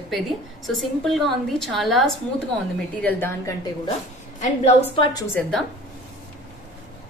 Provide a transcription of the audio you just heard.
చెప్పేది. So simple గా ఉంది, చాలా స్మూత్ గా ఉంది మెటీరియల్ దానికంటే కూడా. And blouse part చూసేద్దాం.